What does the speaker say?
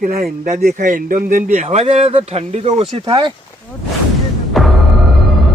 પેલા ઈંડા દેખાય, ઈંડમ જઈને બેહવા જાય તો ઠંડી તો ઓછી થાય.